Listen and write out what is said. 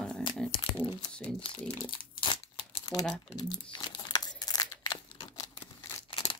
And we'll soon see what happens.